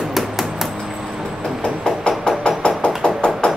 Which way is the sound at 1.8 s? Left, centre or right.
Left.